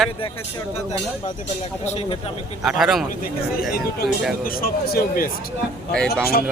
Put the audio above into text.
দেখাচ্ছি, অর্থাৎ এখন বাজে বেলা 1টা, সেক্ষেত্রে আমি কিন্তু 18 মণ। দেখেছি এই দুটো গরু কিন্তু সবচেয়ে বেস্ট। এই বামুন।